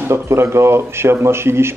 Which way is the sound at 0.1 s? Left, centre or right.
Right.